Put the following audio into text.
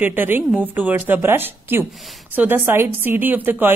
Ring move towards the brush Q. So the side CD of the coil